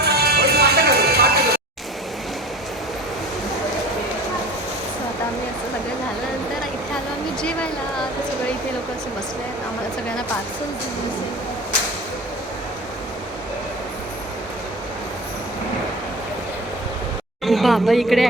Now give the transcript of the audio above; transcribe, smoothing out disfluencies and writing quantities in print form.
So आता आम्ही असं सगळं झाल्यानंतर इथे आलो आम्ही जेवायला. तर सगळे इथे लोक असे बसले आहेत. आम्हाला सगळ्यांना पार्सल दिले. बाबा इकडे.